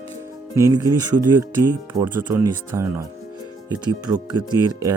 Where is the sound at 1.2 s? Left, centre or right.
Right.